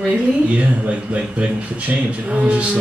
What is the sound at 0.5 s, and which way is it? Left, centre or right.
Speech, right.